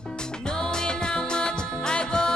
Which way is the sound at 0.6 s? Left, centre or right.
Left.